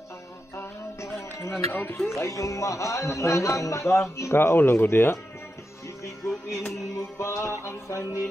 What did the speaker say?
Kaon lang ko diya.